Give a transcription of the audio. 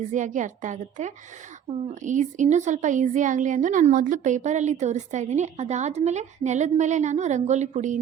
ಈಸಿಯಾಗಿ ಅರ್ಥ ಆಗುತ್ತೆ. ಇನ್ನೂ ಸ್ವಲ್ಪ ಈಸಿ ಆಗಲಿ ಅಂದು ನಾನು ಮೊದಲು ಪೇಪರಲ್ಲಿ ತೋರಿಸ್ತಾ ಇದ್ದೀನಿ. ಅದಾದಮೇಲೆ ನೆಲದ ಮೇಲೆ ನಾನು ರಂಗೋಲಿ ಪುಡಿ.